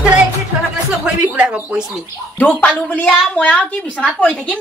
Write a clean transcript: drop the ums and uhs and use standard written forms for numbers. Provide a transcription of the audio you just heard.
দুখ পালো বুলি আৰু মই আৰু কি বিচনাত পৰি থাকিম?